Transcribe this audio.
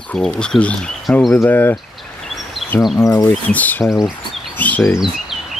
Because over there, I don't know how we can see.